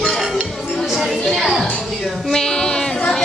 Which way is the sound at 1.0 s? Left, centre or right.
Centre.